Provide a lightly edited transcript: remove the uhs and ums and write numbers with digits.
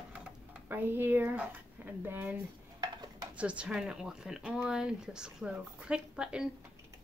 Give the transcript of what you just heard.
right here, and then to turn it off and on, just little click button.